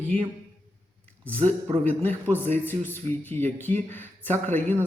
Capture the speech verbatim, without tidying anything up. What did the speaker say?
З провідних позицій у світі, які ця країна.